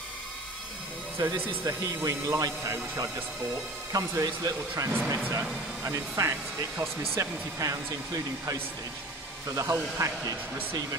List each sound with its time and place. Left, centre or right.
1.1 s speech: right
2.0 s speech: right
4.9 s speech: right
5.9 s speech: right
9.6 s speech: right